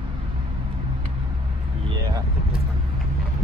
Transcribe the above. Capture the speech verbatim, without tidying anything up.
Yeah, I think it's fine.